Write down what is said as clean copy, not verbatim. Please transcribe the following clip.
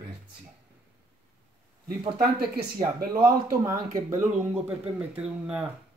Perzi. L'importante è che sia bello alto ma anche bello lungo per permettere un